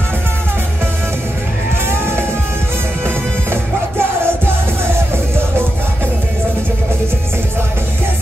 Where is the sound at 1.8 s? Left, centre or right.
Right.